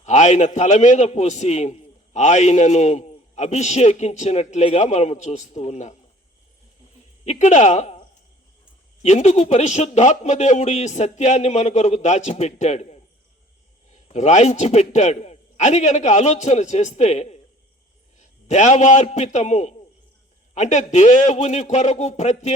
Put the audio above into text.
ఆయన తల మీద పోసి ఆయనను అభిషేకించినట్లుగా మనము చూస్తూ ఉన్నాం. ఇక్కడ ఎందుకు పరిశుద్ధాత్మ దేవుడు ఈ సత్యాన్ని మన కొరకు దాచిపెట్టాడు, రాయించి పెట్టాడు అని గనక ఆలోచన చేస్తే, దేవార్పితము అంటే దేవుని కొరకు.